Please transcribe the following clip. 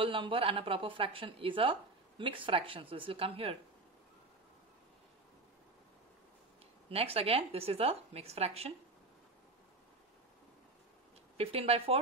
Number and a proper fraction is a mixed fraction. So this will come here. Next, again, this is a mixed fraction. 15 by 4.